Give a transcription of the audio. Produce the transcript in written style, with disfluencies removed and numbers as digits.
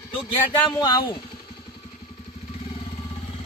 તું ઘેર જા, હું આવું.